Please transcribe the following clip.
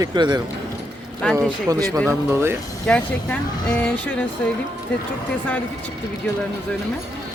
Teşekkür ederim. O Ben teşekkür ederim. konuşmadan dolayı. Gerçekten şöyle söyleyeyim. Çok tesadüfi çıktı videolarınız önüme.